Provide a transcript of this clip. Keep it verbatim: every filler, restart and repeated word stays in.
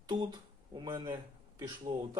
Тут у мене пішло отак.